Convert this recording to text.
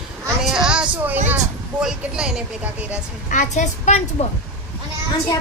અને આ જો એના બોલ કેટલા એને ભેગા કર્યા છે. આ છે સ્પંજ બોલ. અને આનાથી.